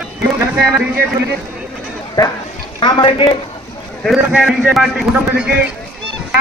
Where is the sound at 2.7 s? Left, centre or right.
Left.